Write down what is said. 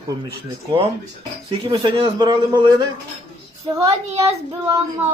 Помічником. Скільки ми сьогодні назбирали малини? Сьогодні я збирав.